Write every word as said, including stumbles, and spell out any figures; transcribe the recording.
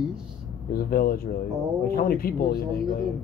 It was a village, really. Oh, like how many people you think? Like,